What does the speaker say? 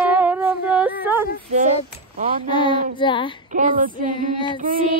Of the sunset on the California.